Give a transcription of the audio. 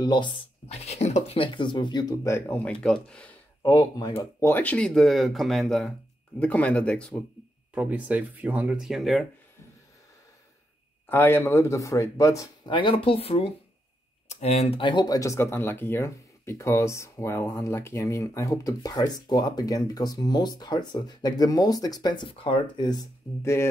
Loss. I cannot make this with you today. Oh my god. Oh my god. Well, actually, the commander decks would probably save a few hundred here and there. I am a little bit afraid, but I'm gonna pull through, and I hope I just got unlucky here because, well, unlucky, I mean, I hope the price go up again because most cards, like the most expensive card is the